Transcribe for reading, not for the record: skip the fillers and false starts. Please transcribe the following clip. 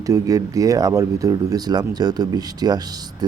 Gate দিয়ে আবার ভিতরে ঢুকেছিলাম, যেহেতু বৃষ্টি আসতে।